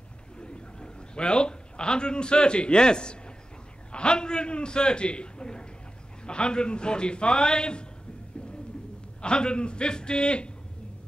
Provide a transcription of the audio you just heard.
Well, 130. Yes. 130. 145. 150.